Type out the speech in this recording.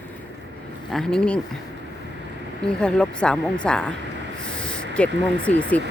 อ่ะ นิ่งๆ นี่ค่ะ-3 องศา 7:40